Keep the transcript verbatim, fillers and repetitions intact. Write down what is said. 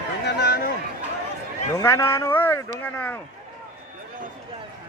ढुङ्गा नहानु, ढुङ्गा नहानु है, ढुङ्गा नहानु।